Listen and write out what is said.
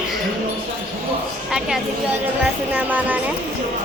Herkesin görünmesinden bana ne?